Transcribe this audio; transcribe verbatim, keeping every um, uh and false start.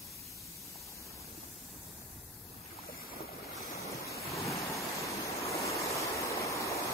(no speech)